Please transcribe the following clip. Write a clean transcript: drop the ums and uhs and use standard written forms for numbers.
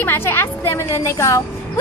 Much. I ask them and then they go,